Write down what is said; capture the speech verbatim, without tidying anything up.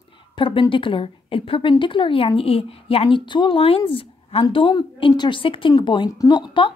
Perpendicular. ال perpendicular يعني إيه؟ يعني two lines عندهم intersecting point، نقطة.